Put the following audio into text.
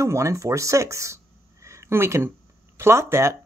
1 and 4/6. And we can plot that